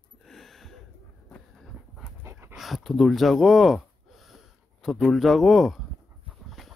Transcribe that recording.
아, 더 놀자고? 더 놀자고?